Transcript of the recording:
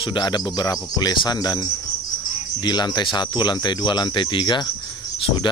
Sudah ada beberapa polesan dan di lantai 1, lantai 2, lantai 3 sudah.